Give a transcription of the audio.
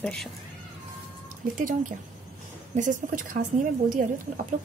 Pressure. लिखते जाऊँ क्या? वैसे इसमें कुछ खास नहीं है, मैं बोलती जा रही हूँ, तो आप लोग।